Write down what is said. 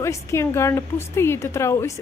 أسۍ کینٛہہ گنٛڈٕ پوٚس تہٕ یہِ تہِ ترٛاوو أسۍ۔